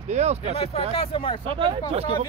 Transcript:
Deus, cara. Vem mais pra cá, seu Marcos. Só pra ele passar.